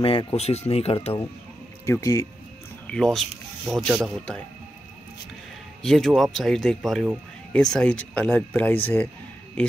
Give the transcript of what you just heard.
मैं कोशिश नहीं करता हूँ क्योंकि लॉस बहुत ज़्यादा होता है। ये जो आप साइज़ देख पा रहे हो, ये साइज़ अलग प्राइस है, ये।